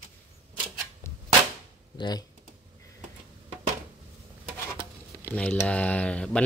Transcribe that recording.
Đây. Này là bánh.